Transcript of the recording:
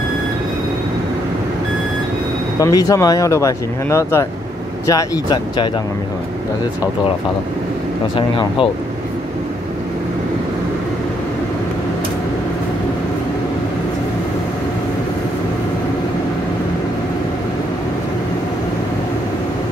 关闭车门要600行权的在嘉义站，嘉义站关闭车门，但是操作了发动，然后三银行后。